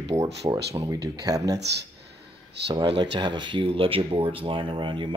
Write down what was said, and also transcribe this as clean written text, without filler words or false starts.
Board for us when we do cabinets. So I like to have a few ledger boards lying around. You